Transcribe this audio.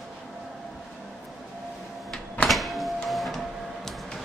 (no speech)